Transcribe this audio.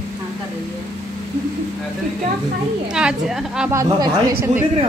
हाँ कर रही है। क्या खाई है? आज आप आलू का एक्सप्रेशन।